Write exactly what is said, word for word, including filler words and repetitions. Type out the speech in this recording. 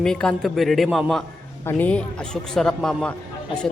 उमेकांत बेर्डे मामा आणि अशोक सराफ मामा अशा.